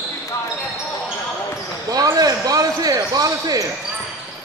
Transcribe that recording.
Ball in, ball is here, ball is here.